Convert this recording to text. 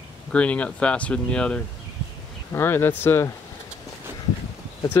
Greening up faster than the other. All right, that's